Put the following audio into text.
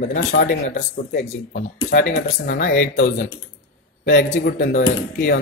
பார்த்தீங்கன்னா starting address கொடுத்து execute பண்ணும். ஸ்டார்டிங் அட்ரஸ் என்னன்னா 8000. இப்போ எக்ஸிக்யூட் இந்த கீயை.